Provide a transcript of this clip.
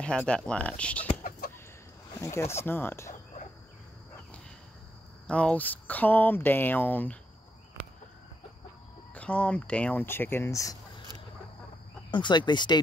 Had that latched. I guess not. Oh, calm down. Calm down, chickens. Looks like they stayed.